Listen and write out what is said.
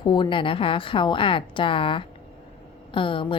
คุณนะคะเขาอาจจะ เหมือน